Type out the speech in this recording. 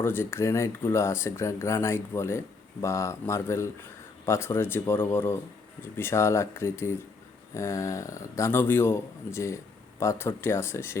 যে গ্রানাইটগুলো আছে, গ্রানাইট বলে বা মার্বেল পাথরের যে বড় বড় যে বিশাল আকৃতির দানবীয় যে পাথরটি আছে, সেই।